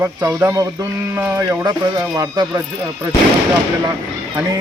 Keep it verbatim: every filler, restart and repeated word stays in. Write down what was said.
चौदामधून एवढा प्र वाढता प्रज प्रतिसाद आपल्याला आणि.